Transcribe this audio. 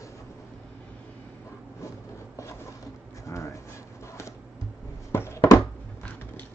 All right.